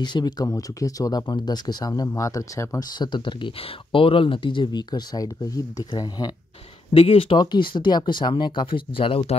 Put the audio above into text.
से भी कम हो चुकी है, 14.10 के सामने मात्र 6.77 की। ओवरऑल नतीजे वीकर साइड पे ही दिख रहे हैं। देखिए स्टॉक की स्थिति आपके सामने काफ़ी ज़्यादा उतार।